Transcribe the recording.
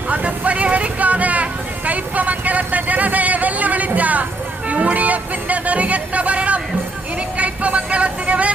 അത് പരിഹരിക്കാതെ കയ്പമംഗലത്തെ ജനതയെ വെല്ലുവിളിച്ച UDFന്റെ നെറികെട്ട ഭരണം ഇനി കയ്പമംഗലത്തിന്.